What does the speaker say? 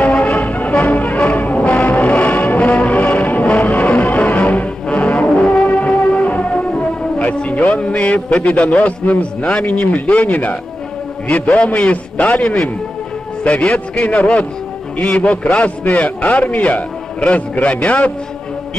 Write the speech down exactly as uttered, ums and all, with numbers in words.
Осененные победоносным знаменем Ленина, ведомые Сталиным, советский народ и его Красная Армия разгромят.